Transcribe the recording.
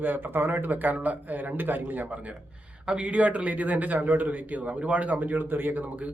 പ്രധാനമായിട്ട് വെക്കാനുള്ള രണ്ട് കാര്യങ്ങൾ ഞാൻ പറഞ്ഞുതരാം. ആ വീഡിയോ ആയിട്ട് റിലേറ്റ് ചെയ്ത്, എന്റെ ചാനലുമായിട്ട് റിലേറ്റ് ചെയ്തതാണ്. ഒരുപാട് കമന്റുകളും തെറിയൊക്കെ നമുക്ക്.